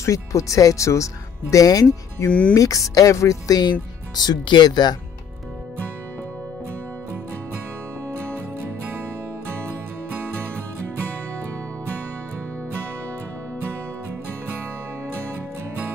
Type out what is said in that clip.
Sweet potatoes. Then you mix everything together.